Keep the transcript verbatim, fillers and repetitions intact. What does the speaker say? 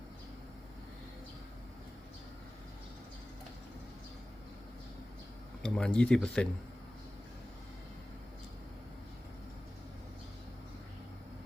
ประมาณ ยี่สิบเปอร์เซ็นต์